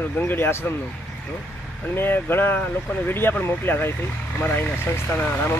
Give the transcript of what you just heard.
ગંગેડી આશ્રમનો. અને મેં ઘણા લોકોને વિડીયા પણ મોકલ્યા હતા અહીંથી અમારા અહીંના સંસ્થાના રામ.